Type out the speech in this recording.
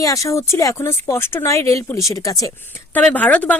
আসা হচ্ছিল এখনো স্পষ্ট নয় রেল পুলিশের কাছে। তবে ভারত।